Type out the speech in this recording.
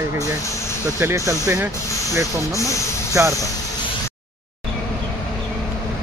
गई है। तो चलिए चलते हैं प्लेटफॉर्म नंबर 4 पर।